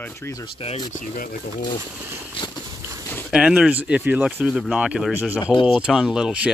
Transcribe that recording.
Trees are staggered, so you got like a whole... And there's, if you look through the binoculars, there's a whole ton of little shit.